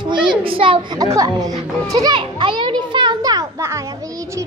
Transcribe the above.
Week, so today I only found out that I have a YouTube.